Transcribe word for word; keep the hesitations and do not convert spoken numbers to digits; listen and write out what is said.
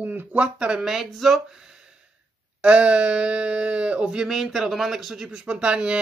Un quattro e mezzo. Eh, ovviamente la domanda che sorge più spontanea.